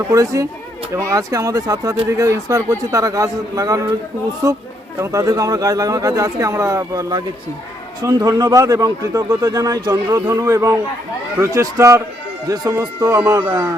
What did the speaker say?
করেছি এবং আজকে আমাদের ছাত্রছাত্রীদেরকে ইন্সপায়ার করছি, তারা গাছ লাগানোর খুব উৎসুক এবং তাদেরকে আমরা গাছ লাগানোর কাজে আজকে আমরা লাগিয়েছি। ভীষণ ধন্যবাদ এবং কৃতজ্ঞতা জানাই চন্দ্রধনু এবং প্রচেষ্টার যে সমস্ত আমার।